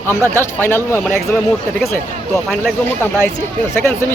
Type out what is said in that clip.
আমরা just final মানে এক্সামের মুহূর্তে, ঠিক আছে? তো ফাইনাল এক্সাম মুহূর্তে আমরা আইছি, ঠিক আছে? সেকেন্ড।